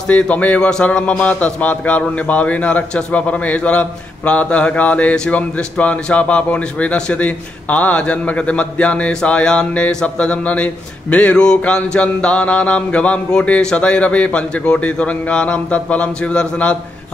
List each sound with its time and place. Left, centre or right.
0.1 s a man's voice: left